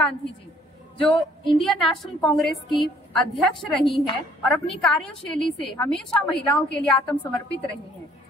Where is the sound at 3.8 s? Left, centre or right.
Left.